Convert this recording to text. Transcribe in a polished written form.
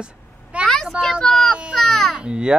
Basketball. Yeah.